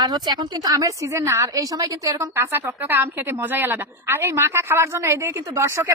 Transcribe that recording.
আর হচ্ছে এখন কিন্তু আমের সিজন না, আর এই সময় কিন্তু এরকম কাঁচা টকটকা আম খেতে মজাই আলাদা। আর এই মাখা খাওয়ার জন্য এদিকে কিন্তু দর্শকের।